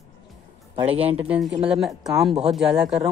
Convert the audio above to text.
पड़ गया एंटरटेन के मतलब मैं काम बहुत ज़्यादा कर रहा हूँ।